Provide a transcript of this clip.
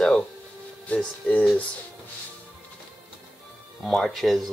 So, this is March's